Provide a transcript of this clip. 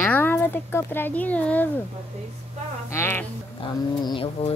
Ah, vou ter que comprar de novo. Vai ter espaço. Ah, então eu vou.